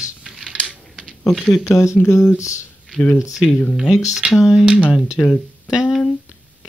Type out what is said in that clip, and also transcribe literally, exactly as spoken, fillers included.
Okay guys and girls, we will see you next time. Until then.